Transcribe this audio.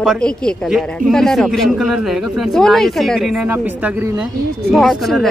और एक ये कलर है, colour green colour रहेगा फ्रेंड्स, दोनों ही कलर ग्रीन है ना पिस्ता ग्रीन है, बहुत सुंदर।